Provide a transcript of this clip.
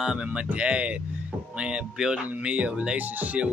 And my dad, man, building me a relationship.